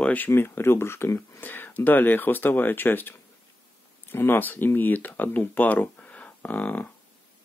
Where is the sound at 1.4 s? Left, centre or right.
Left.